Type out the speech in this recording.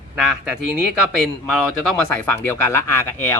นะแต่ทีนี้ก็เป็นมาเราจะต้องมาใส่ฝั่งเดียวกันละ R กับ L.